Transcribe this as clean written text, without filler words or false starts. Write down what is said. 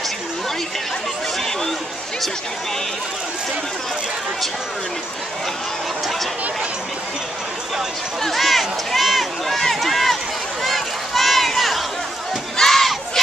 Right at midfield, so it's going to be about a 35-yard return. Takes over at midfield for the Bulldogs, 1st and 10 from the 50.